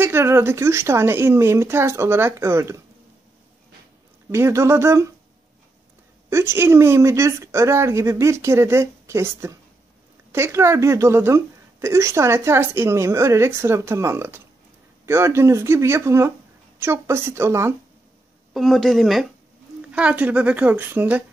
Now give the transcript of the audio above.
Tekrar aradaki 3 tane ilmeğimi ters olarak ördüm. Bir doladım. 3 ilmeğimi düz örer gibi bir kere de kestim. Tekrar bir doladım ve 3 tane ters ilmeğimi örerek sıramı tamamladım. Gördüğünüz gibi yapımı çok basit olan bu modelimi her türlü bebek örgüsünde